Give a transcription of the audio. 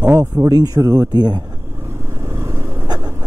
Off roading शुरू होती है।